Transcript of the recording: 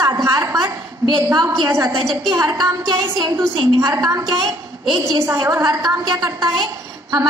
आधार पर भेदभाव किया जाता है। जबकि हर काम क्या है, same to same है, हर काम क्या है, एक जैसा है, और हर काम क्या करता है, हमारे।